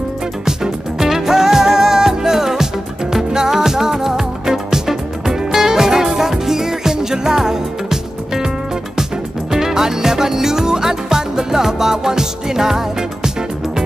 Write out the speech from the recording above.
Oh, no, no, no, no. When I got here in July, I never knew I'd find the love I once denied.